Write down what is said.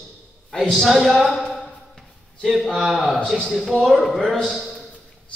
Isaiah 64 verse